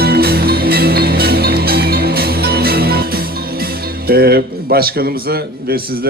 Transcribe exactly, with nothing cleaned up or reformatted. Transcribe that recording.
Ee, başkanımıza ve sizlere.